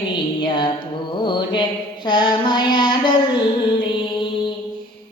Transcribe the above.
ದೇವಿಯ ಪೂಜೆ ಸಮಯದಲ್ಲಿ.